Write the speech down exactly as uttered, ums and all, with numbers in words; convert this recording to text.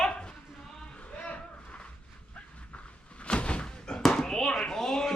All right.